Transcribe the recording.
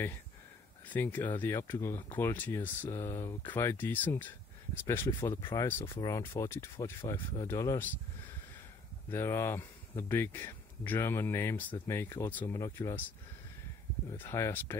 I think the optical quality is quite decent, especially for the price of around $40 to $45. There are the big German names that make also monoculars with higher